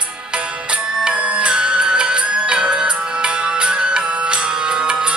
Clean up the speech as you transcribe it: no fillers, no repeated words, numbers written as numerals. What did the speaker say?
(no speech)